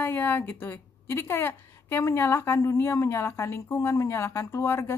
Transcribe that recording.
ya gitu. Jadi kayak menyalahkan dunia, menyalahkan lingkungan, menyalahkan keluarga.